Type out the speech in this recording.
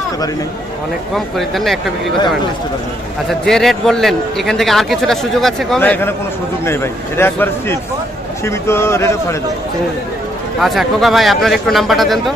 পারি নাই। অনেক কম করে দেন না, একটা বিক্রি করতে পারেন না। আচ্ছা, যে রেট বললেন এখান থেকে আর কিছুটা সুযোগ আছে কমে? না, এখানে কোনো সুযোগ নেই ভাই, এটা একবারে সীমিত রেটে ছাড়ে দেবো। আচ্ছা খোকা ভাই, আপনার একটু নাম্বারটা দেন তো।